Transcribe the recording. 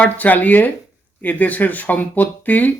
চালিয়ে এদেশের সম্পত্তি।